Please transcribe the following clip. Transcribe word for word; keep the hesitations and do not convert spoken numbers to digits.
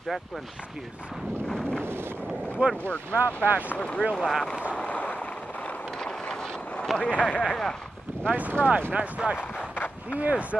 Becklin skis. Woodward, Mount Bachelor, Real Lab. Oh yeah, yeah, yeah. Nice ride, nice ride. He is. Uh,